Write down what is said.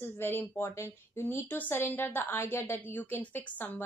Is very important. You need to surrender the idea that you can fix someone.